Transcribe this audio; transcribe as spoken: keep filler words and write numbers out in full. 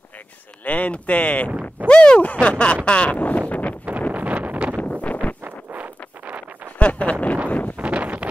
Excelente. Woo!